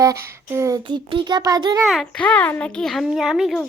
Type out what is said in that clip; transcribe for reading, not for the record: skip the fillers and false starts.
দীপিকা পাদুকোন খা নাকি আমি।